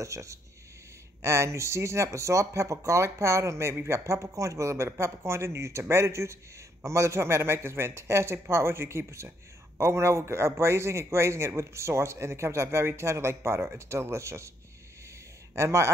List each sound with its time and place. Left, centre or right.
0.0 s a man's voice: right
15.5 s a man's voice: right